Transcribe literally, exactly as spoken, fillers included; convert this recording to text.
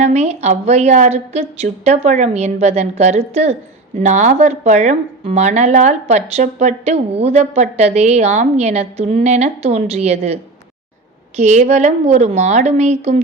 அக்ஷணமே ஔவையாருக்குச் சுட்டபழம் என்பதன் கருத்து நாவற்பழம் மணலால் பற்றப்பட்டு ஊதப்பட்டதேயாம் எனத் துண்ணெனத் தோன்றியது. கேவலம் ஒரு மாடு மேய்க்கும்.